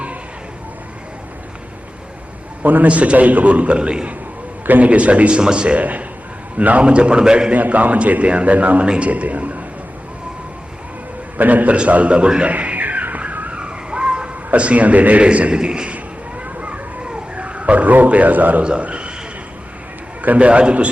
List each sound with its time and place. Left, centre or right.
2.8 s a man's voice: right
4.6 s speech: right
4.9 s a man's voice: right
5.4 s a man's voice: right
5.8 s a man's voice: right; by 7.5 s centre
7.5 s a man's voice: right
11.3 s a man's voice: right
12.5 s music: right
13.5 s a sound: right
16.6 s a sound: right
17.3 s a man's voice: right
18.6 s a man's voice: right
20.2 s a man's voice: right